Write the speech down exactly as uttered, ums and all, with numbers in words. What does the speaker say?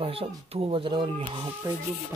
भाई साहब दो बज रहे हैं और यहाँ पे जो।